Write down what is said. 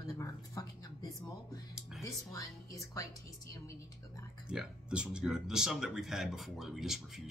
Of them are fucking abysmal. This one is quite tasty and we need to go back. Yeah, this one's good. There's some that we've had before that we just refuse.